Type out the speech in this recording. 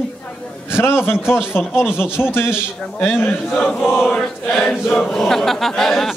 Graaf en kwast van alles wat zot is. Enzovoort, enzovoort.